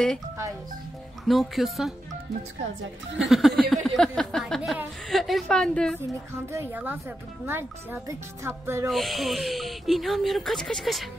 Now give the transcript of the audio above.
Hayır. Ne okuyorsun? Nutuk alacaktım. Niye böyle yapıyorsun? Anne. Efendim. Seni kandırıyor, yalan söylüyor. Bunlar cadı kitapları okur. İnanmıyorum. Kaç kaç kaç.